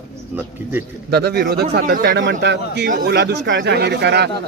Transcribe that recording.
नक्की देतील. दादा, विरोधक सातत्यानं म्हणतात की ओला दुष्काळ जाहीर करा.